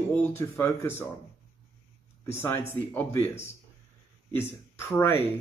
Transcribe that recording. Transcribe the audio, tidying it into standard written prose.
All to focus on, besides the obvious, is pray.